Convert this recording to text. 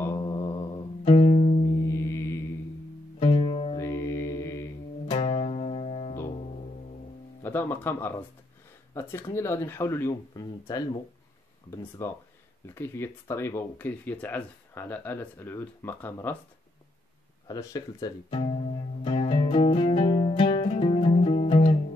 مي ري دو. هذا مقام الرصد. التقنية اللي غادي نحاولوا اليوم نتعلموا بالنسبة لكيفية التطريب وكيفية عزف على آلة العود مقام راست على الشكل التالي.